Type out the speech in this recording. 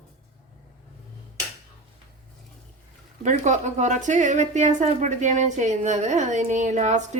ഇപ്പോൾ കുറച്ച് വ്യത്യാസപ്പെടുത്തിയാണ് ചെയ്യുന്നത്. അതിനി ലാസ്റ്റ്.